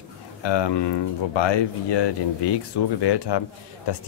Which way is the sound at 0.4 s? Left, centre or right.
Left.